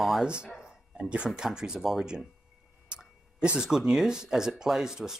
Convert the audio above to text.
Buyers and different countries of origin. This is good news as it plays to